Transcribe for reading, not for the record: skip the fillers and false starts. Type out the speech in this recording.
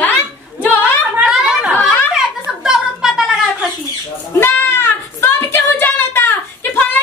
जो सब दौड़त पता लगा खसी। ना सब केहू जानता कि फलाना।